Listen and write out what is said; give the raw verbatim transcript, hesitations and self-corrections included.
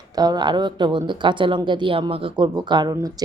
তারপর আরও একটা বন্ধু, কাঁচা লঙ্কা দিয়ে আম মাখা করবো, কারণ হচ্ছে।